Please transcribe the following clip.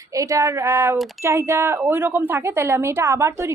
এটার চাহিদা ওই রকম থাকে, তাহলে আমি এটা আবার তৈরি।